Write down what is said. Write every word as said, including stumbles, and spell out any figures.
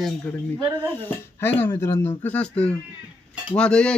सगळ्यांकडे मी. बरं झालं. आहे ना मित्रांनो, कसं असतं वादळ.